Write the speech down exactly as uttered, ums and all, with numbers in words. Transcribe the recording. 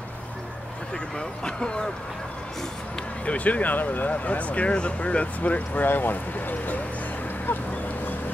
Or take a boat. Or Yeah, we should have gone over to that island. Let's scare the birds. That's what it, where I wanted to go.